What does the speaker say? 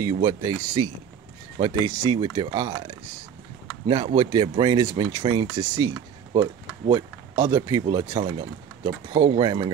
You what they see with their eyes, not what their brain has been trained to see, but what other people are telling them, the programming.